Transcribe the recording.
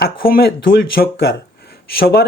আঁখো মে ধুল ঝোঁককর। সবার।